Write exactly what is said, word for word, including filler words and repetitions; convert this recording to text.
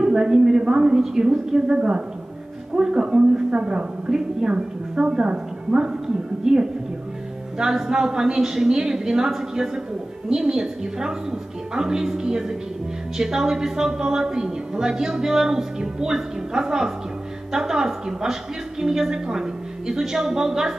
Владимир Иванович и русские загадки. Сколько он их собрал: крестьянских, солдатских, морских, детских. Даль знал по меньшей мере двенадцать языков: немецкий, французский, английский языки. Читал и писал по латыни, владел белорусским, польским, казахским, татарским, башкирским языками, изучал болгарский.